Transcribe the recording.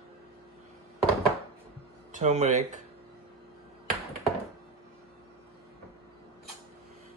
Turmeric.